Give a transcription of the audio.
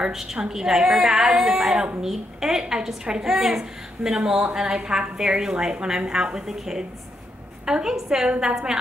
Large chunky diaper bags if I don't need it. I just try to keep things minimal, and I pack very light when I'm out with the kids. Okay, so that's my